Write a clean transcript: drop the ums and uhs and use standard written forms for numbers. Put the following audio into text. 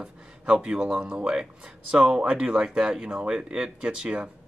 Help you along the way. So I do like that. You know, it gets you.